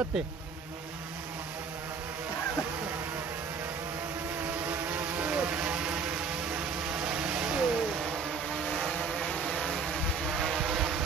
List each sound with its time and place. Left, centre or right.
4.6 s vehicle: right; by 8.1 s centre
8.7 s vehicle: centre